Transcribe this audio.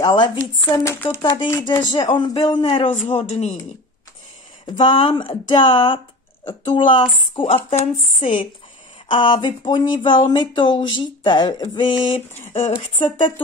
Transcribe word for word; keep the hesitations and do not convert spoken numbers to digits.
Ale více mi to tady jde, že on byl nerozhodný vám dát tu lásku a ten cit a vy po ní velmi toužíte. Vy chcete tu